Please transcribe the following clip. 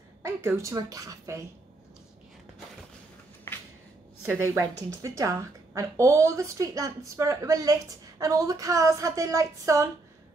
and go to a cafe. So they went into the dark, and all the street lamps were lit and all the cars had their lights on.